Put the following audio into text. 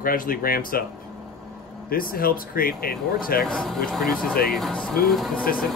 Gradually ramps up. This helps create a vortex, which produces a smooth, consistent